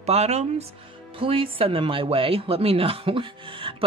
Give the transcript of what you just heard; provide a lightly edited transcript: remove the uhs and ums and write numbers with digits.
Bottoms, please send them my way. Let me know.